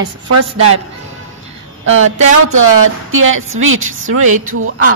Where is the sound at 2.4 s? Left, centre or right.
Right.